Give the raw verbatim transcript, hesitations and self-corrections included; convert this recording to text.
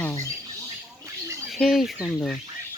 সেই সুন্দর।